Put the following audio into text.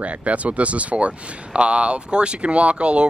Rack. That's what this is for. Of course, you can walk all over.